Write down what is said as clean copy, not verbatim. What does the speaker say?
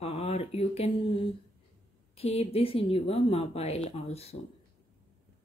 Or you can keep this in your mobile also.